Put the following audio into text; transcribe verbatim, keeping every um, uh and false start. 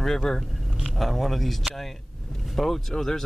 River on one of these giant boats. Oh, there's